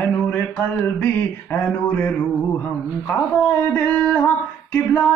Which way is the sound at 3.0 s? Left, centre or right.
Centre.